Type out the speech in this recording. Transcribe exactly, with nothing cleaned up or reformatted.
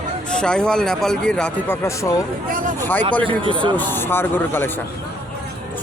শাহিওয়াল, নেপালগির, রাথি পাকড়া সহ হাই কোয়ালিটির কিছু ষাঁড় গরুর কালেকশন।